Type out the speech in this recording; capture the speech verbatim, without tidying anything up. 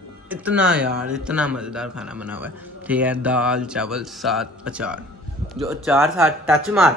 इतना यार, इतना मज़ेदार खाना बना हुआ है, ठीक है। दाल चावल साथ अचार, जो अचार साथ टच मार।